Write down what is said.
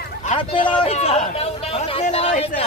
हात नाही लावायचा, हात नाही लावायचा.